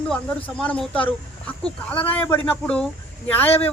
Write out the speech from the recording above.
అందరూ సమానమవుతారు. హక్కు కాలరాయబడినప్పుడు న్యాయ